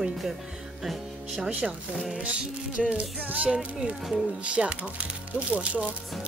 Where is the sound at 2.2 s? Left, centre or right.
Right.